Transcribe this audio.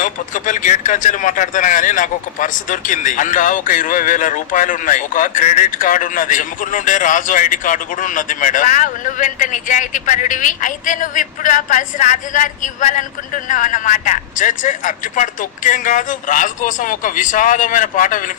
Pothkapalli gate కంచెలు మాట్లాడుతున్నా గానీ నాకు ఒక పర్సు దొరికింది. అందులో ఒక 20,000 రూపాయలు ఉన్నాయి, ఒక క్రెడిట్ కార్డు ఉన్నది, జమ్మికుంట నుండే రాజు ఐడి కార్డు కూడా ఉన్నది మేడం. వావ్, నువ్వెంత నిజాయితీ పరుడివి. అయితే నువ్వు ఇప్పుడు ఆ పర్సు రాజుగారికి ఇవ్వాలనుకుంటున్నావు అన్నమాట. చే అరటిపాడు తొక్కేం కాదు, రాజు కోసం ఒక విషాదమైన పాట.